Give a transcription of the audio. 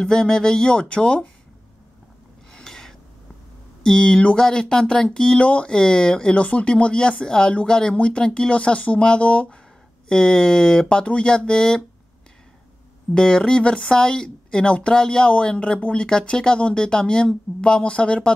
BMW i8. Y lugares tan tranquilos, en los últimos días a lugares muy tranquilos se ha sumado patrullas de Riverside en Australia o en República Checa, donde también vamos a ver.